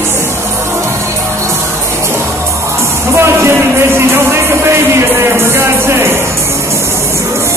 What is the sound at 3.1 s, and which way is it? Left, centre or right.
Music, right.